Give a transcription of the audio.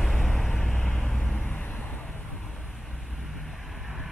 (no speech)